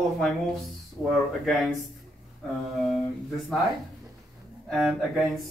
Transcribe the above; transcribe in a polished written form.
All of my moves were against this knight and against.